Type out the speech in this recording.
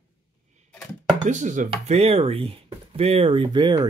This is a very, very, very